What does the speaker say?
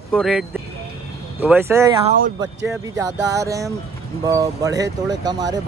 को रेट। तो वैसे यहाँ और बच्चे अभी ज़्यादा आ रहे हैं, बड़े थोड़े कम आ रहे हैं।